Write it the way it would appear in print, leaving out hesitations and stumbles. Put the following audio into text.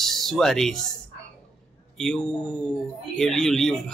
Suarez. Eu li o livro.